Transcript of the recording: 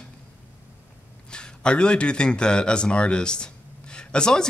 I really do think that as an artist, as long as